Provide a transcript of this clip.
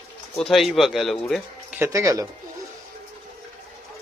কোথায় বা গেল উড়ে? খেতে গেল।